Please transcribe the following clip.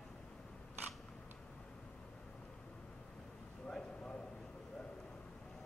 Right?